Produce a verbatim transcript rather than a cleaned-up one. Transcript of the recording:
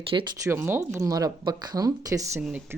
Tutuyor mu? Bunlara bakın kesinlikle.